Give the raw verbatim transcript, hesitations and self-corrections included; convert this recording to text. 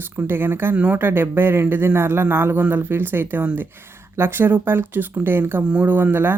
చూసుకుంటే కనుక నూట డెబ్బై రెండు దినార్ల నాలుగు వందల ఫీల్స్ అయితే ఉంది. లక్ష రూపాయలకు చూసుకుంటే కనుక మూడు వందల.